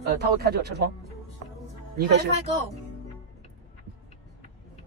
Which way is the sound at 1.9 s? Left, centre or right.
Right.